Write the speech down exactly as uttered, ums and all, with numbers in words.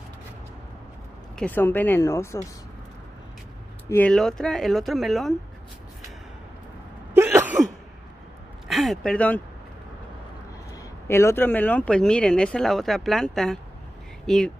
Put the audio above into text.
Que son venenosos. Y el otro, el otro melón, perdón, el otro melón, pues miren, esa es la otra planta. Y